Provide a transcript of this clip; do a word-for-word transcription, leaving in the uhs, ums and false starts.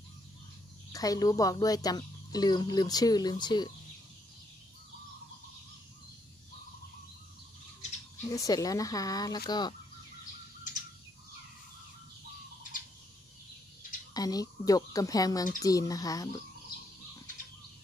ใครรู้บอกด้วยจำลืมลืมชื่อลืมชื่อ นี่ก็เสร็จแล้วนะคะแล้วก็ อันนี้หยกกำแพงเมืองจีนนะคะ